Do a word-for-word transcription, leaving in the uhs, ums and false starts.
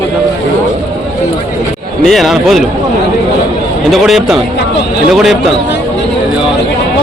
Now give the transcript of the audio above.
నీయే నాన్న పోదులు. ఎంత కూడా చెప్తాను, ఎంత కూడా చెప్తాను.